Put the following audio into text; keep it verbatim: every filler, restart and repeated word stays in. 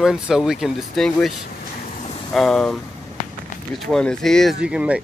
So we can distinguish um, which one is his. You can make.